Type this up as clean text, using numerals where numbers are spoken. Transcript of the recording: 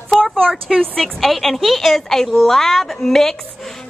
44268, and he is a lab mix.